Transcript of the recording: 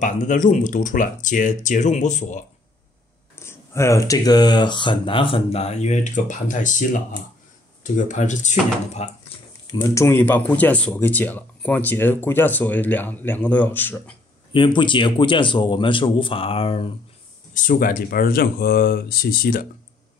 板子的 ROM 读出来，解 ROM 锁。哎呀，这个很难很难，因为这个盘太新了啊。这个盘是去年的盘，我们终于把固件锁给解了，光解固件锁两个多小时。因为不解固件锁，我们是无法修改里边任何信息的。